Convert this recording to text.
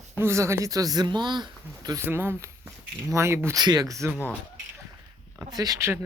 Ну, взагалі-то зима, то зима має бути як зима. А це ще.